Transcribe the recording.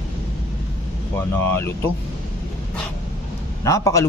Panalo to. Napakalu.